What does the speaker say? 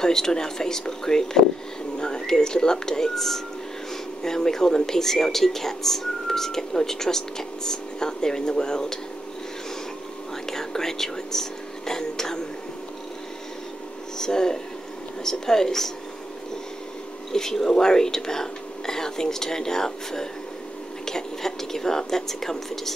Post on our Facebook group and give us little updates. And we call them PCLT cats, Pussycat Lodge Trust cats, out there in the world, like our graduates. And so I suppose if you were worried about how things turned out for a cat you've had to give up, that's a comfort, isn't